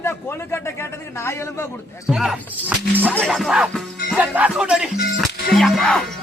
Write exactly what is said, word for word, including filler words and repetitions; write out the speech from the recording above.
கொழுக்கட்டை கேட்டதுக்கு நான் எலும்பா கொடுத்தேன். என்ன சொல்றடி?